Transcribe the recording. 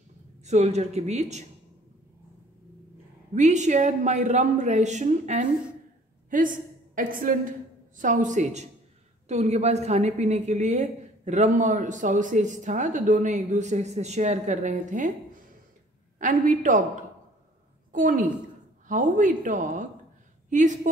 Soldier के बीच। We share my rum ration and his excellent sausage. तो उनके पास खाने पीने के लिए रम और साउसेज था, तो दोनों एक दूसरे से शेयर कर रहे थे। And we talked. Coney, how we talked. He spoke.